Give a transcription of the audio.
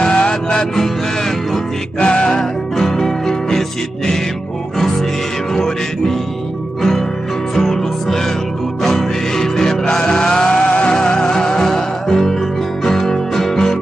Num canto ficar. Esse tempo você, moreninha, soluçando talvez lembrará.